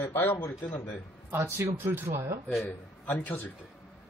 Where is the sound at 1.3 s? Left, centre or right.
Right.